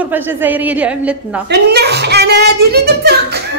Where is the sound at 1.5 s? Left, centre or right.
Right.